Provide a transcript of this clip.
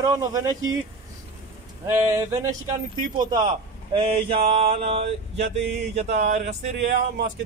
Χρόνο δεν έχει κάνει τίποτα για τα εργαστήριά μας και.